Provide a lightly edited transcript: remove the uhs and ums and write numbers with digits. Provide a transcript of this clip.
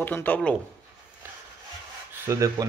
În tablou. Să deconectăm.